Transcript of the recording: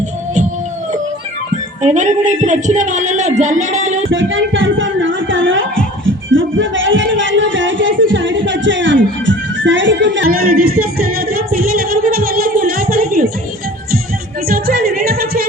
ఎవరు కూడా ఇప్పుడు వచ్చిన వాళ్ళలో జల్లడాలు. Second person not allow. ముగ్గు వేయని వాళ్ళు దయచేసి సైడ్కి వచ్చేయాలి. సైడ్కు అలాగే డిస్టర్బ్ చేయొద్దు. పిల్లలు ఎవరు కూడా వెళ్ళొద్దు లోపలికి. ఇటు వచ్చేయండి, నీడకు వచ్చేయండి.